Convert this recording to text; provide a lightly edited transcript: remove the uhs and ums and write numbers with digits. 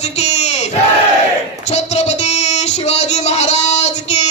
की, छत्रपती शिवाजी महाराज की.